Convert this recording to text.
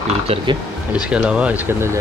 पील करके। इसके अलावा इसके अंदर।